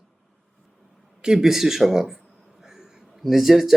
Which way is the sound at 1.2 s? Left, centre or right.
Centre.